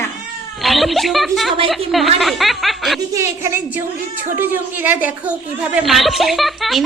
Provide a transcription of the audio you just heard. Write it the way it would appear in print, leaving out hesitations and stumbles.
কারণ জঙ্গি সবাইকে মারে। এদিকে এখানে জঙ্গি, ছোট জঙ্গিরা দেখো কিভাবে মারছে।